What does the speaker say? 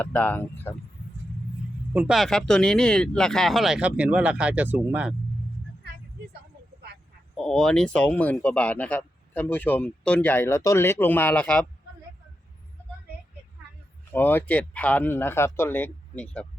ด่างครับ คุณป้าครับตัวนี้นี่ราคาเท่าไหร่ครับ เห็นว่าราคาจะสูงมาก ราคาอยู่ที่20,000กว่าบาทค่ะ โอ้อันนี้20,000กว่าบาทนะครับ ท่านผู้ชมต้นใหญ่แล้วต้นเล็กลงมาละครับ ต้นเล็ก ต้นเล็ก7,000 อ๋อ7,000นะครับ ต้นเล็กนี่ครับ